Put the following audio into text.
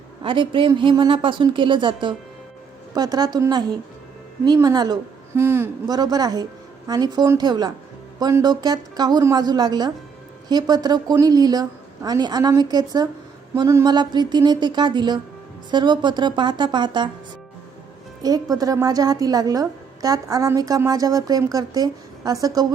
अरे, प्रेम हे मनापासून केलं जातं, पत्रातून नाही. मी म्हणालो, हम्म, बरोबर आहे, आणि फोन ठेवला. पण डोक्यात काहूर माजू लागलं. हे पत्र कोणी लिहिलं आणि अनामिकेचं म्हणून मला प्रीतीने ते का दिलं? सर्व पत्र पाहता पाहता एक पत्र माझ्या हाती लागलं. त्यात अनामिका माझ्यावर प्रेम करते असं कबूल.